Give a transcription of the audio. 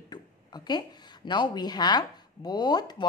2. Okay. Now we have both.